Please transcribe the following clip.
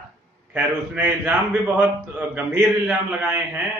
खैर, उसने इल्जाम भी बहुत गंभीर इल्जाम लगाए हैं।